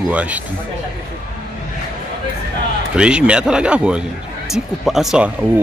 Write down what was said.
Gosto. 3 metros ela agarrou, gente. 5, olha só, o